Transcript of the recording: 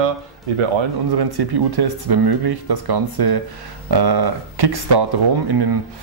Wie bei allen unseren CPU-Tests, wenn möglich, das ganze Kickstart-ROM in den